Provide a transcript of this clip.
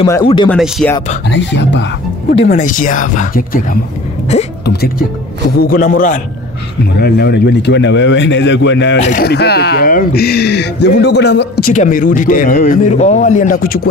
Huyu dem anaishi hapa. Anaishi hapa. Huyu dem anaishi hapa. Check check ama. Eh? Tumcheck check. Uko na moral. Moral nao najua nikiwa na wewe naweza kuwa nayo, lakini nikiwa peke yangu. Japo ndogo na cheki amerudi tena. Nikiwa na wewe. Oh, alienda kuchukua.